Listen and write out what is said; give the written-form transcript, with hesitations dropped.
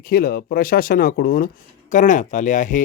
देखील प्रशासनाकडून करण्यात आले आहे.